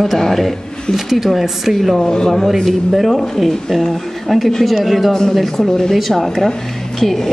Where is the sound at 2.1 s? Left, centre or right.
Centre.